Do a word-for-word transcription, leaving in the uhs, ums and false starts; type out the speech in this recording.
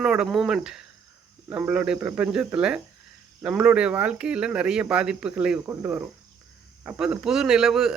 Moment நம்மளுடைய பிரபஞ்சத்தில், நம்மளுடைய வாழ்க்கையில் நிறைய பாதிப்புகளை கொண்டு வரும். அப்போ அந்த புது நிலவு.